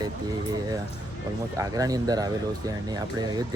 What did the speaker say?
તે ઓલમોસ્ટ આગ્રાની અંદર આવેલો છે અને આપણે અયોધ્યા.